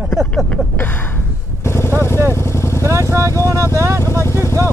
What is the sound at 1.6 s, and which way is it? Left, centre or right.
Vehicle, left.